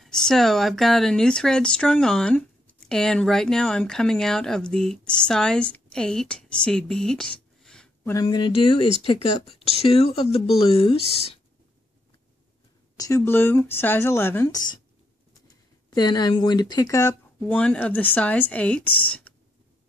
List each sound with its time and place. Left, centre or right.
0.0 s speech: centre; by 11.2 s left
12.9 s speech: centre
15.9 s speech: centre